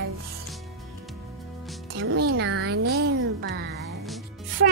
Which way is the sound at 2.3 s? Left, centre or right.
Right.